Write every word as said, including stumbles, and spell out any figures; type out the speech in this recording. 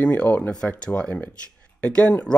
Dreamy Autumn effect to our image. Again,